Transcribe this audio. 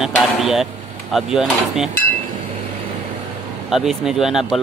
काट दिया है। अब जो है ना इसमें, अब इसमें जो है ना।